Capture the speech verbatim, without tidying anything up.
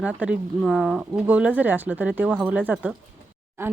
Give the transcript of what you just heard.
ना तरी उगवलं जरी असलं तरी ते वाहवलं जातं.